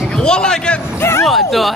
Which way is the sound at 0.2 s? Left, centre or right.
Centre.